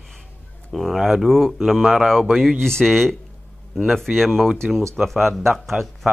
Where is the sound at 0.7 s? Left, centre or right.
Centre.